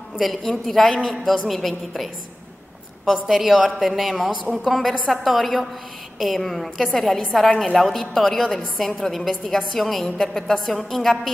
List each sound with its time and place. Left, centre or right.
0.2 s a woman's voice: centre
3.1 s a woman's voice: centre